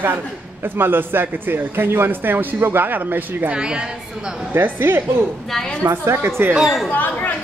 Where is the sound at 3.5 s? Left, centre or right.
Centre.